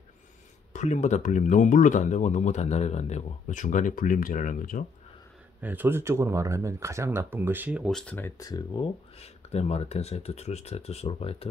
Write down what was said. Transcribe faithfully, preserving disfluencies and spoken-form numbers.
풀림보다 불림, 너무 물러도 안 되고 너무 단단해도 안 되고 중간에 불림재라는 거죠. 예, 조직적으로 말을 하면 가장 나쁜 것이 austenite고, 그 다음에 마르텐사이트, troostite, sorbite.